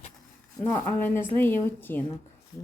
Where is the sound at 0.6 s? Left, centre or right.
Centre.